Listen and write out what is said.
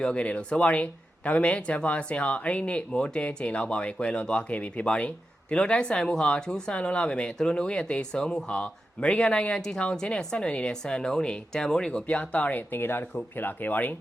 ပြောခဲ့တယ်လို့ဆိုပါတယ်။ဒါပေမဲ့ဂျက်ဖာဆင်ဟာအဲ့ဒီနေ့မိုးတင်းချိန်လောက်ပါပဲကွယ်လွန်သွားခဲ့ပြီဖြစ်ပါတယ်။ဒီလိုတိုက်ဆိုင်မှုဟာထူးဆန်းလွန်းလာပေမဲ့သူတို့နှစ်ဦးရဲ့သေဆုံးမှုဟာအမေရိကန်နိုင်ငံတည်ထောင်ခြင်းနဲ့ဆက်နွယ်နေတဲ့စံနှုန်းတွေတန်ဖိုးတွေကိုပြသတဲ့သင်္ကေတတစ်ခုဖြစ်လာခဲ့ပါတယ်။